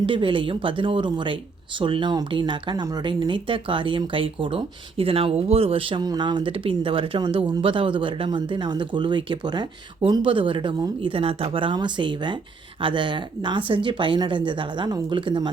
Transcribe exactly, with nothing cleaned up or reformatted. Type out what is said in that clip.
ரெண்டு வேளையும் பதினோரு முறை சொன்னோம் அப்படின்னாக்கா நம்மளுடைய நினைத்த காரியம் கைகூடும். இதை நான் ஒவ்வொரு வருஷமும் நான் வந்துட்டு இப்போ இந்த வருடம் வந்து ஒன்பதாவது வருடம் வந்து நான் வந்து கொலு வைக்க போகிறேன். ஒன்பது வருடமும் இதை நான் தவறாமல் செய்வேன். அதை நான் செஞ்சு பயனடைஞ்சதால் தான் நான் உங்களுக்கு இந்த.